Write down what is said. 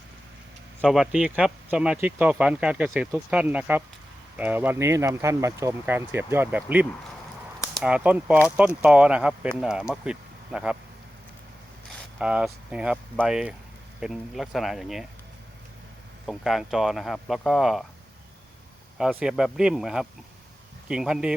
สวัสดีครับ สมาชิกทอฝันการเกษตรทุกท่านนะครับ วันนี้นำท่านมาชมการเสียบยอดแบบลิ่ม ต้นตอนะครับเป็นมะขวิดนะครับ นี่ครับใบเป็นลักษณะอย่างนี้ ตรงกลางจอนะครับ แล้วก็ เสียบแบบริมนะครับ กิ่งพันธุ์ดี